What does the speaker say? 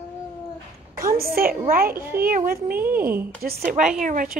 Come sit right here with me. Just sit right here, write your